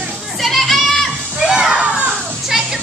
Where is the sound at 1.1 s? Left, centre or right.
Right.